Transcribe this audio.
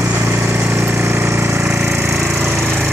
(no speech)